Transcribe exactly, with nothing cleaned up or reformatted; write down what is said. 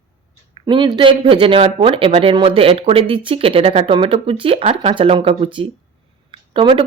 Minute দুয়েক ভেজে নেওয়ার পর এবার এর মধ্যে অ্যাড করে দিচ্ছি কেটে রাখা টমেটো কুচি আর কাঁচা লঙ্কা কুচি। টমেটো।